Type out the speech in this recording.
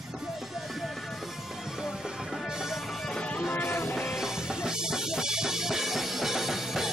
(no speech)